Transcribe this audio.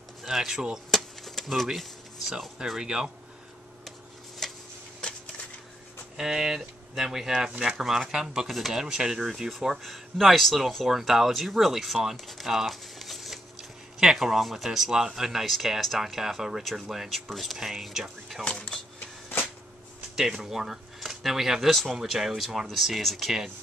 The actual movie. So there we go. And then we have Necronomicon, Book of the Dead, which I did a review for. Nice little horror anthology, really fun. Can't go wrong with this. A nice cast: Don Calfa, Richard Lynch, Bruce Payne, Jeffrey Combs, David Warner. Then we have this one, which I always wanted to see as a kid.